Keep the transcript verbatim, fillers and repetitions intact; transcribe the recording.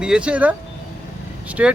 দিয়েছে এরা স্টেট।